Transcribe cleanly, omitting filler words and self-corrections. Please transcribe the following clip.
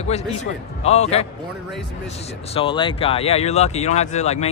Where's Michigan. Oh, okay. Yep, born and raised in Michigan. So a lake guy. Yeah, you're lucky. You don't have to like